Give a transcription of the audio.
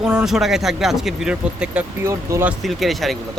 1500 টাকায় থাকবে আজকের ভিডিওর প্রত্যেকটা পিওর দোলা সিল্কের এই শাড়িগুলো।